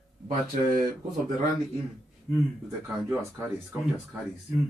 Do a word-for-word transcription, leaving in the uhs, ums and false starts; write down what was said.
But uh, because of the run in Mm. with the Kanjo Askaris, county Askaris, Mm.